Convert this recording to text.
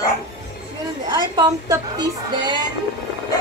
Ganun din. Ay, pumped up tees din.